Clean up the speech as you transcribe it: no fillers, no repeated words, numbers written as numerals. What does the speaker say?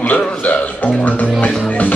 Learned I was born to mend it.